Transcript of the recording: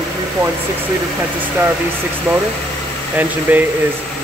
3.6 liter Pentastar V6 motor. Engine bay is